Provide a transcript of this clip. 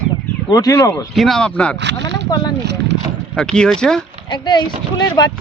কঠিন অবস্থা। কি নাম আপনার? আমার নাম কল্যাণী। আর কি হয়েছে? একটা স্কুলের বাচ্চা।